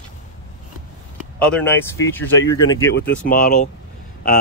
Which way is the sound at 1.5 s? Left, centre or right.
Centre.